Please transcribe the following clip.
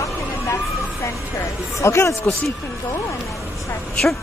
And that's the center. So Okay, let's go see. You can go and then check. Sure.